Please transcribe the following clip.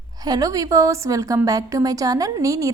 Hello viewers, welcome back to my channel. నేను.